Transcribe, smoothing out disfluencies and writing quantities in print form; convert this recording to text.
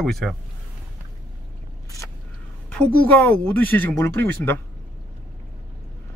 하고 있어요. 폭우가 오듯이 지금 물을 뿌리고 있습니다.